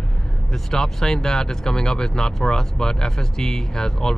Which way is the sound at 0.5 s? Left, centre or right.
Centre.